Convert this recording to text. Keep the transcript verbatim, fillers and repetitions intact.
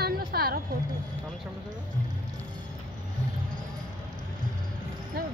सामने सारा फोटो। सामने सामने।